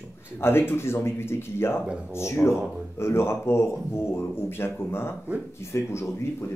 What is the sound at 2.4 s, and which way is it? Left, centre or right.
Speech, left.